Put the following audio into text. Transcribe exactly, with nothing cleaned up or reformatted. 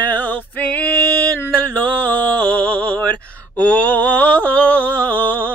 In the Lord. Oh.